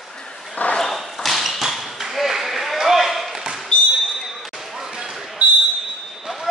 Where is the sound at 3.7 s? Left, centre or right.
Left.